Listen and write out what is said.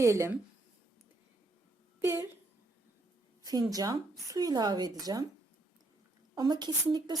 Diyelim. Bir fincan su ilave edeceğim. Ama kesinlikle